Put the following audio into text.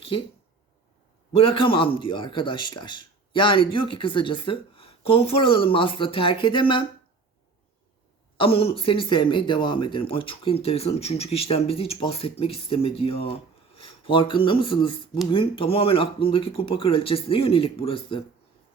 Ki bırakamam diyor arkadaşlar. Yani diyor ki kısacası konfor alanımı asla terk edemem. Ama seni sevmeye devam ederim. Ay çok enteresan. Üçüncü kişiden bizi hiç bahsetmek istemedi ya. Farkında mısınız? Bugün tamamen aklındaki kupa kraliçesine yönelik burası.